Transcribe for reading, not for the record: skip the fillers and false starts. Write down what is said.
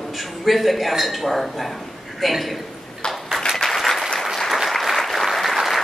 Terrific asset to our lab. Thank you.